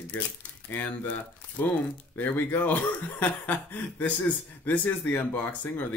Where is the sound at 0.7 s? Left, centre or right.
Left.